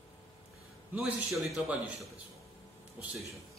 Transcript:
Não existia lei trabalhista, pessoal. Ou seja,